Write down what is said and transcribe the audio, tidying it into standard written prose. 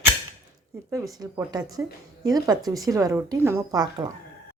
இப்போ விசில் போட்டாச்சு. இது 10 விசில் வர ஒட்டி நம்ம பார்க்கலாம்.